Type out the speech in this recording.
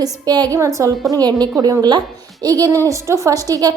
ಕ್ರಿಸ್ಪಿಯಾಗಿ ಒಂದು ಸ್ವಲ್ಪ ಎಣ್ಣೆ ಕುಡಿಯೋಂಗಿಲ್ಲ. ಈಗ ಇದನ್ನಿಷ್ಟು ಫಸ್ಟಿಗೆ.